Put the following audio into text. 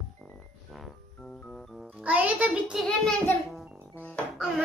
Ayı da bitiremedim. Ama.